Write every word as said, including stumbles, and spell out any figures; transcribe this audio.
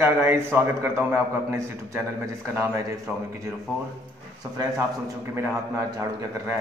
Guys, स्वागत करता हूं मैं आपका अपने इस यूट्यूब चैनल में जिसका नाम है Ajay from U K zero four. So friends, आप सोचो कि मेरे हाथ में आज झाड़ू क्या कर रहा है।